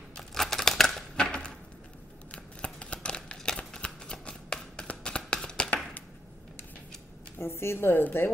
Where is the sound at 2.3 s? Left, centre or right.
Centre.